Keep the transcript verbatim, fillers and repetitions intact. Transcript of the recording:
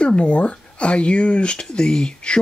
Furthermore, I used the